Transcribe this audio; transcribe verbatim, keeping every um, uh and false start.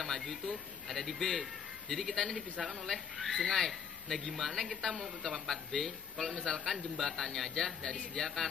Maju itu ada di B. Jadi kita ini dipisahkan oleh sungai. Nah, gimana kita mau ke empat B kalau misalkan jembatannya aja tidak disediakan?